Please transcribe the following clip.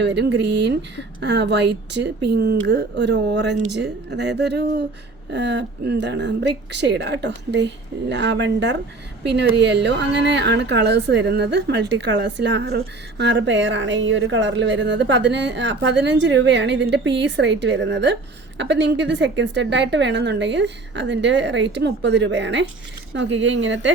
വരും. Green, white, pink, ഒരു orange, അതായത് ഒരു എന്താണ് ബ്രിക്ക് ഷെയ്ഡാണ് കേട്ടോ. ദേ ലാവണ്ടർ, പിന്നെ ഒരു യെല്ലോ, അങ്ങനെ ആണ് കളേഴ്സ് വരുന്നത്. മൾട്ടി കളേഴ്സിൽ ആറ് പെയറാണ് ഈ ഒരു കളറിൽ വരുന്നത്. 15 രൂപയാണ് ഇതിന്റെ പീസ് റേറ്റ് വരുന്നത്. അപ്പം നിങ്ങൾക്കിത് സെക്കൻഡ് സ്റ്റഡായിട്ട് വേണമെന്നുണ്ടെങ്കിൽ അതിന്റെ റേറ്റ് 30 രൂപയാണേ. നോക്കിക്കേ, ഇങ്ങനത്തെ.